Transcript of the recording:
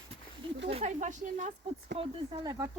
I tutaj właśnie nas pod spody zalewa.